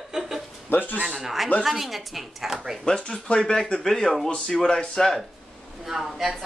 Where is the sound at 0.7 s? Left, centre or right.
Left.